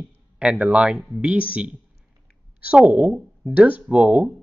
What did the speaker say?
and the line BC. So this will